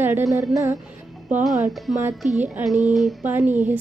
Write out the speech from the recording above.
गार्डनरना pot, माती आणि पाणी हे.